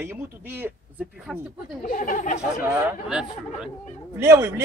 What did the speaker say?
Ему туды запихни. Have to put in the shoe. Ага. Left shoe, right? В левый, в.